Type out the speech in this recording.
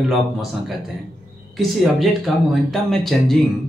Law of motion कहते हैं। किसी ऑब्जेक्ट का मोमेंटम में चेंजिंग।